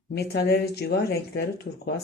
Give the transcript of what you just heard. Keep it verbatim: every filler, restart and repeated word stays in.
Metaleri civa, renkleri turkuaz.